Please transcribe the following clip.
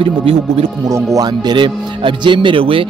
Biri mu bihugu biri ku murongo wa mbere byemerewe.